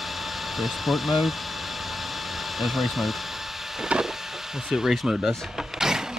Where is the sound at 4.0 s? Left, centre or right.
Centre.